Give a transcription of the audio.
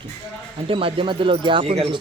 అంటే మధ్య మధ్యలో గ్యాప్ ఉంది.